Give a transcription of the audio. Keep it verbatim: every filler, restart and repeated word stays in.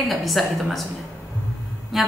Nggak bisa gitu maksudnya.